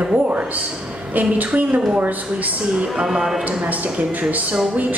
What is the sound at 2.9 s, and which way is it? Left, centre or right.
Speech, centre.